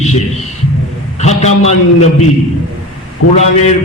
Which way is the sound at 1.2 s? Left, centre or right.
Centre.